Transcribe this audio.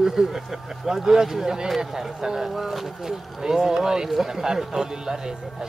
Radyoyu açmıyor. Indi nə nətər sənə? Rezil var, heç nə fərq olurlar rezil.